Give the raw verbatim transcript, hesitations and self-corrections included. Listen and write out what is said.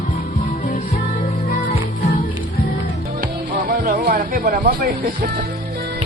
Mama na, wala pe, wala ma pe.